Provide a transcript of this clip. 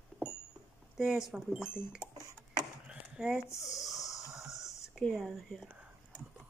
That's what we think. Let's get out of here.